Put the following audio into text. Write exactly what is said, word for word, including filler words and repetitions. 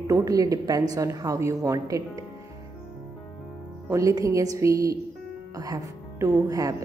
Totally depends on how you want it. Only thing is we have to have